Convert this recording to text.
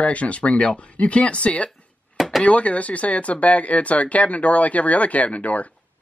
Action at Springdale. You can't see it. And you look at this, you say it's a cabinet door like every other cabinet door.